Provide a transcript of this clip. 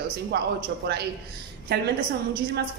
o 5 a 8 por ahí. Realmente son muchísimas.